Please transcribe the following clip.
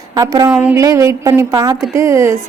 அப்புறம் அவங்களே வெயிட் பண்ணி பார்த்துட்டு.